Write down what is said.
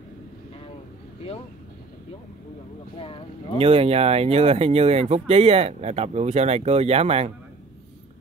Như thằng Phúc Chí á, là tập rồi sau này cơ giả mang.